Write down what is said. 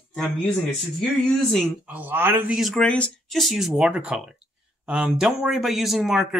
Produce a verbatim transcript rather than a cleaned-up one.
I'm using this. If you're using a lot of these grays, just use watercolor. Um, don't worry about using marker.